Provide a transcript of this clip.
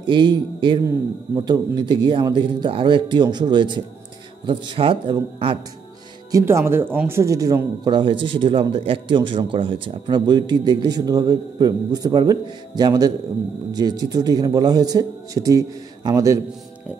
এই এর মতো নিতে গিয়ে আমাদের এখানে কিন্তু আরও একটি অংশ রয়েছে, অর্থাৎ 7 এবং 8। কিন্তু আমাদের অংশ যেটি রং করা হয়েছে সেটি হলো আমাদের একটি অংশ রং করা হয়েছে। আপনারা বইটি দেখলেই সুন্দরভাবে বুঝতে পারবেন যে আমাদের যে চিত্রটি এখানে বলা হয়েছে সেটি আমাদের।